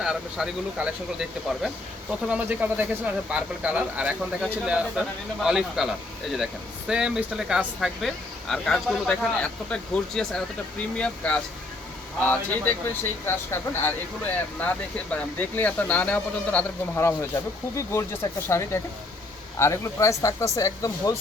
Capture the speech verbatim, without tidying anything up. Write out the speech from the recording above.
আর আপনি শাড়িগুলো কালেকশনগুলো দেখতে পারবেন। প্রথমে আমরা যে কালারটা দেখেছিলাম, এটা পার্পল কালার, আর এখন দেখাচ্ছি আপনার অলিভ কালার। এই যে দেখেন, সেম স্টাইলে কাজ থাকবে। আর কাজগুলো দেখেন এতটা গর্জিয়াস আর এতটা প্রিমিয়াম কাজ, আর যেই দেখবেন সেই ক্রাশ খাবেন। আর এগুলো না দেখে বা দেখলে আপনার না নেওয়া পর্যন্ত রাতের ঘুম হারাম হয়ে যাবে। খুবই গর্জিয়াস একটা শাড়ি দেখেন। আর এগুলো প্রাইস থাকতেছে একদম হোল।